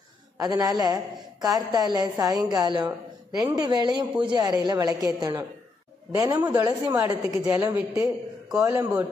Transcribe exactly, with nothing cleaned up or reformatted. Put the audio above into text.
அதனால கார்த்தால சாயங்காலம் ரெண்டு வேளையும் பூஜை அறையில விளக்கேற்றணும். தினமும் துளசி மாடத்துக்கு ஜலம் விட்டு கோலம் போட்டு.